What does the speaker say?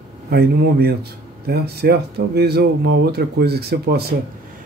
aí no momento, tá certo? Talvez uma outra coisa que você possa